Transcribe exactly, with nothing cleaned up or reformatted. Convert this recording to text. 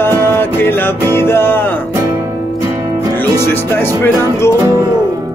Que la vida los está esperando.